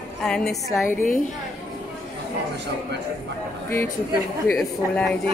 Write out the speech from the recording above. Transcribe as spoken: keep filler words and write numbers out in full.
And this lady, beautiful, beautiful lady.